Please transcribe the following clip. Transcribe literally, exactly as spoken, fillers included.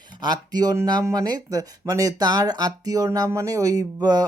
আত্মীয়র নাম মানে মানে তার আত্মীয়র নাম মানে ওই।